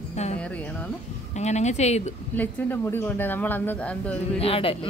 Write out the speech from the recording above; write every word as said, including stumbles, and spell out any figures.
Layer ചെയ്യണമെന്ന് അങ്ങനെ അങ്ങ് ചെയ്തു. ലച്ചുവിന്റെ മുടി കൊണ്ട് നമ്മൾ അന്ന് എന്തോ ഒരു വീഡിയോ.